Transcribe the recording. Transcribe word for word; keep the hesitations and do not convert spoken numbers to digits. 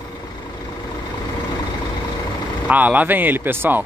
Ah, lá vem ele, pessoal.